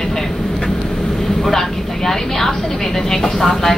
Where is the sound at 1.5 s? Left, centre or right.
Centre.